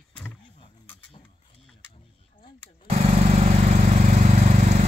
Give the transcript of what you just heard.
(no speech)